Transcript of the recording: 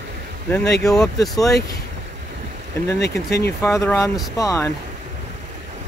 Then they go up this lake, and then they continue farther on to spawn.